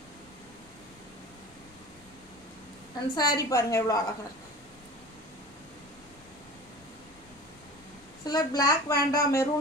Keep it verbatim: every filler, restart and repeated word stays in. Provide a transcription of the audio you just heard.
And sorry பாருங்கள் எவ்வளோ அழகாக இருக்கு. சிலர் பிளாக் வேண்டாம் மெரூன்.